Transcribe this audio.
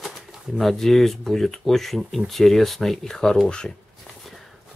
И, надеюсь, будет очень интересный и хороший.